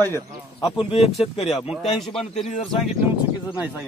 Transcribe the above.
पाहिजेत. आपण बी एक शेतकरी आहोत. मग त्या हिशोबाने त्यांनी जर सांगितलं मग चुकीचं नाही सांगितलं.